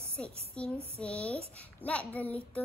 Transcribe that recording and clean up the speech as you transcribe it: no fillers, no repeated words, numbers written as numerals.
16 says, "Let the little